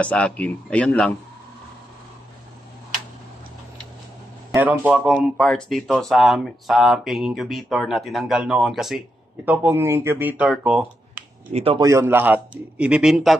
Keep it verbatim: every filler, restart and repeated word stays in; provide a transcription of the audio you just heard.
Sa akin. Ayun lang. Meron po akong parts dito sa, sa aking incubator na tinanggal noon kasi ito pong incubator ko, ito po yon lahat. Ibibinta.